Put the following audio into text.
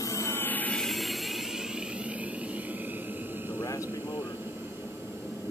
The raspy motor.